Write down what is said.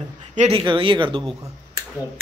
ये ठीक है, ये कर दो बुक।